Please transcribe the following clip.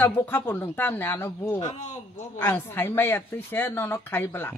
Bukha po nwng tamni ano bu. Ang saimaya twi se nono khai bwla.